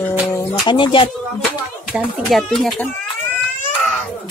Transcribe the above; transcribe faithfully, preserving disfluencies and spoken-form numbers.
Makanya jat cantik jatuhnya kan.